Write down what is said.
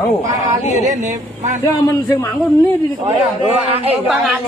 Pak Ali dene, Man. Sing amen sing manggon nih di. Oh, Bang Ali.